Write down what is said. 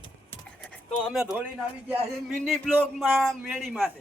તો અમે ધોળીને આવી ગયા છે મિની બ્લોગમાં મેળીમાં છે.